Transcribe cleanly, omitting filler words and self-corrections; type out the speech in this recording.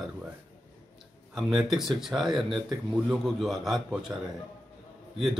हुआ है। हम नैतिक शिक्षा या नैतिक मूल्यों को जो आघात पहुंचा रहे हैं, ये।